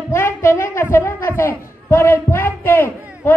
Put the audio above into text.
Puente, véngase, véngase, por el puente.